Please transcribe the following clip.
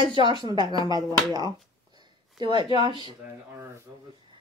That's Josh in the background, by the way, y'all. Do what, Josh? Was that in honor of Elvis?